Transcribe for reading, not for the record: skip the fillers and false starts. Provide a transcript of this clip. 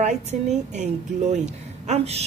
Brightening and glowing. I'm